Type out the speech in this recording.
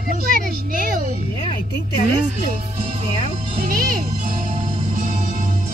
That is new. Yeah, I think that is new, Sam. It is.